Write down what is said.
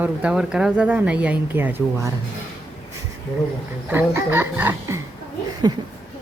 ઉતાવળ કરાવતા હતા ને, અહીંયા આઈને કે હજુ વાર. બરોબર, ઉતાવળ કરવી પડે.